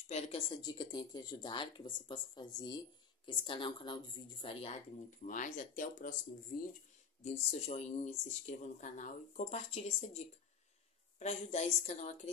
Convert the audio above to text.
Espero que essa dica tenha te ajudado, que você possa fazer. Que esse canal é um canal de vídeo variado e muito mais. Até o próximo vídeo. Dê o seu joinha, se inscreva no canal e compartilhe essa dica para ajudar esse canal a crescer.